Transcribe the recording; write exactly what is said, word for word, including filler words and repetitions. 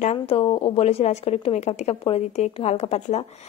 তো ও বলেছিল আজকে একটু makeup take up করে দিতে, একটু হালকা পাতলা।